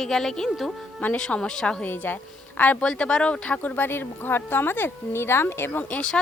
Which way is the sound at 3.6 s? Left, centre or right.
Left.